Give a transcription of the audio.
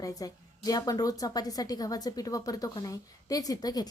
करायचं आहे. जे आपण रोज चपातीसाठी गव्हाचं पीठ वापरतो का नाही, तेच इथं घेतलं.